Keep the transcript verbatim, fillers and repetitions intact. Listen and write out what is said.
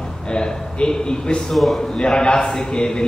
Eh, e in questo le ragazze che venivano